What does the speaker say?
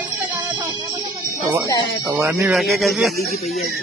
आवानी वैके कैसी है?